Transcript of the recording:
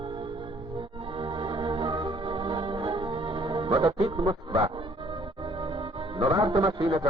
Мотоцикл «Москва». Нова автомашина.